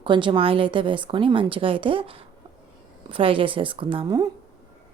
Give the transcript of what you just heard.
కొంచెం ఆయిల్ అయితే వేసుకొని మంచిగా అయితే ఫ్రై చేసేసుకుందాము.